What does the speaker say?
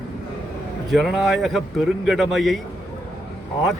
ஜனநாயக பெருங்கடமையை.